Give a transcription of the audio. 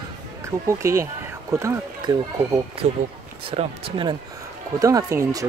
교복이 고등학교 교복처럼 처음에는 고등학생인 줄.